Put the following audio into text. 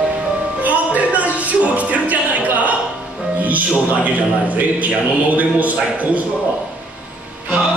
派手な衣装を着てるじゃないか。衣装だけじゃないぜ、ピアノの腕も最高さ。